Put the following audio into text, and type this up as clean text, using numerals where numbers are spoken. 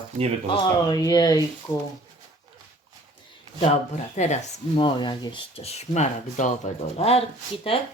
Niewykorzystana. Ojejku. Dobra, teraz moja jeszcze szmaragdowe dolarki, tak?